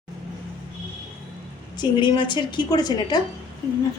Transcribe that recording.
চিংড়ি মাছের কি করেছেন এটা?